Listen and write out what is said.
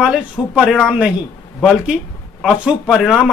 वाले शुभ परिणाम नहीं बल्कि अशुभ परिणाम।